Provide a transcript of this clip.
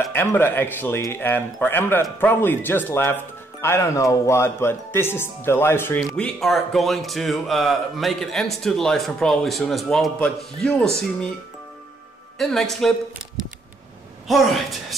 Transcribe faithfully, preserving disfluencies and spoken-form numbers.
Emre actually, and or Emre probably just left. I don't know what, but this is the live stream. We are going to uh, make an end to the live stream probably soon as well, but you will see me in the next clip. All right.